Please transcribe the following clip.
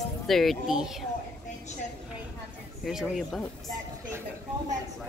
30. Here's all your boats.